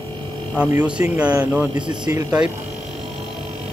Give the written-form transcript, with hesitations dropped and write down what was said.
I'm using no, this is seal type.